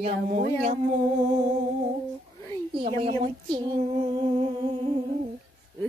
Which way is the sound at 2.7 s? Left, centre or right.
Right.